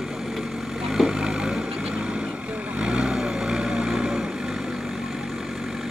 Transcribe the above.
(no speech)